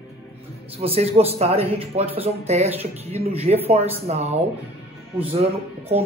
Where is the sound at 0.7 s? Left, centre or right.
Right.